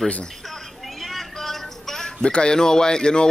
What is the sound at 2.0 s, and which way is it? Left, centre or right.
Speech, left.